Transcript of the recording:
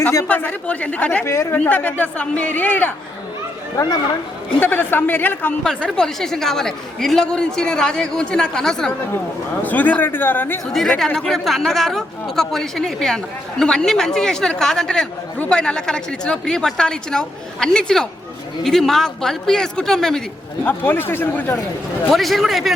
Compulsory police, ఎందుకంటే ఇంత పెద్ద స్లమ్ ఏరియా ఈడ, ఇంత పెద్ద స్లమ్ ఏరియాలో compulsory police station కావాలి. ఇళ్ళ గురించి నేను రాజయ్య గురించి నాకు అనవసరం. సుధీర్ రెడ్డి గారు అని. సుధీర్ రెడ్డి అన్న కూడా చెప్తా, అన్నగారు ఒక పోలీస్ స్టేషన్ అయిపోయా అన్న. నువ్వు అన్ని మంచిగా చేసినారు కాదంటలేను. రూపాయి నల్ల కలెక్షన్ ఇచ్చినావు, ఫ్రీ పట్టాలు ఇచ్చినావు, అన్ని ఇచ్చినావు. ఇది మా బల్బు చేసుకుంటున్నాం మేము. ఇది ఆ పోలీస్ స్టేషన్ గురించి అడగండి. పోలీస్ స్టేషన్ కూడా అయిపోయింది.